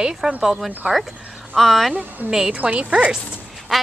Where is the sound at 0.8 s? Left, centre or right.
Right.